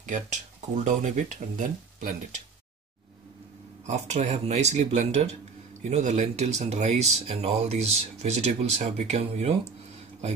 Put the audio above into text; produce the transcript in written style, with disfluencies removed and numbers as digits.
get cooled down a bit and then blend it. After I have nicely blended, the lentils and rice and all these vegetables have become, like